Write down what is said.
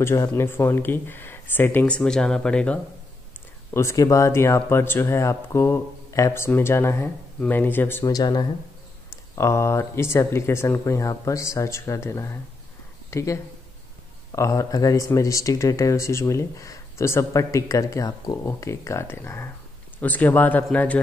जो है अपने फ़ोन की सेटिंग्स में जाना पड़ेगा। उसके बाद यहाँ पर जो है आपको ऐप्स में जाना है, मैनेज ऐप्स में जाना है और इस एप्लीकेशन को यहाँ पर सर्च कर देना है, ठीक है। और अगर इसमें restrict data usage मिले तो सब पर टिक करके आपको ओके कर देना है। उसके बाद अपना जो